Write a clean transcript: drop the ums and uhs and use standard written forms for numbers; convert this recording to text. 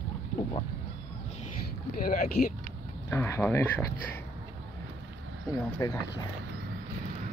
Opa. Vou pegar aqui. Ah, lá vem chato. E vamos pegar aqui.